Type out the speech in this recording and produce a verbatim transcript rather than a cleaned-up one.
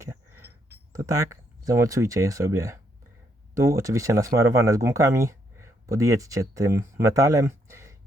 To tak, zamocujcie je sobie. Tu oczywiście nasmarowane z gumkami. Podjedźcie tym metalem.